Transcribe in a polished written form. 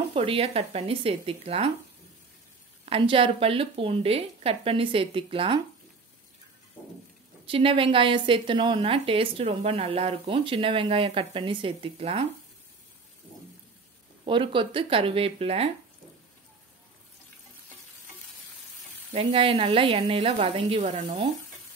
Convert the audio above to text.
பொடியாக கட் பண்ணி சேர்த்திக்கலாம். 5-6 பல்லு பூண்டு கட் பண்ணி சேர்த்திக்கலாம். சின்ன வெங்காயம் சேர்த்துனோன்னா டேஸ்ட் ரொம்ப நல்லாயிருக்கும். சின்ன வெங்காயம் கட் பண்ணி சேர்த்திக்கலாம். ஒரு கொத்து கருவேப்பிலை. வெங்காயம் நல்லா எண்ணெயில் வதங்கி வரணும்.